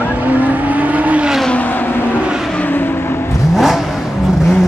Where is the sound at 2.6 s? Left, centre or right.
Left.